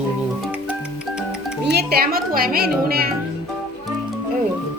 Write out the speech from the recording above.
ดู มีแต่มาถ่วยไหมหนูเนี่ย เออ